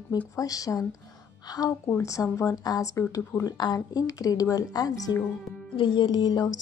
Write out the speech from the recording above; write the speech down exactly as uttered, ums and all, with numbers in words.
Me question how could someone as beautiful and incredible as you really love.